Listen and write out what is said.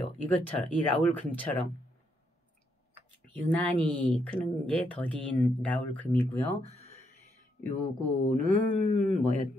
이것처럼 이 라울금처럼 유난히 크는 게 더딘 라울금이고요. 요거는 뭐였?